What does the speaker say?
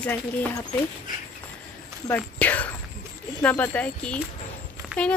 जाएंगे यहाँ पे, बट इतना पता है कि कहीं ना।